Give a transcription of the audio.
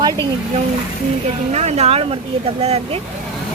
Polytechnic கிரவுண்ட்னு கேட்டிங்கன்னா அந்த ஆலமரத்துக்கு ஏற்றாப்புல தான் இருக்குது.